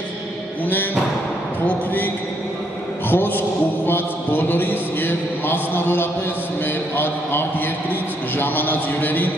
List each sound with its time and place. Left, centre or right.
3.1 s mantra: left